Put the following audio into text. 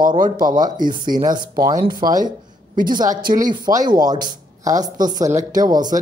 Forward power is seen as 0.5, which is actually 5 watts as the selector was a